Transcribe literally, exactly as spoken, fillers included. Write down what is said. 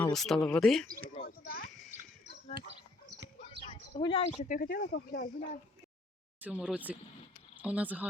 Мало стало води. Гуляйся, ти хотіла погуляти? Гуляй. В цьому році у нас гарно.